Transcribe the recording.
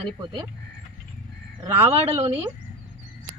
చనిపోతే రావాడలోని.